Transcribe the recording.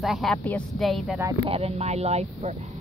The happiest day that I've had in my life for